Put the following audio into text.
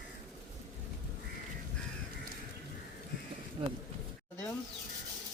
മതി. ആദ്യം.